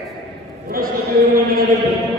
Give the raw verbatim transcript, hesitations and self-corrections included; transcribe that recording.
Russian номер один.